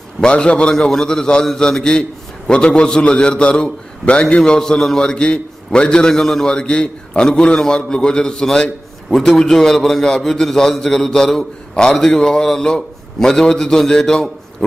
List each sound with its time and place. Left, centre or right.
0.2 s a man's voice: centre